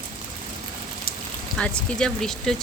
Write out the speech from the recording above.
আজকে যা বৃষ্টি।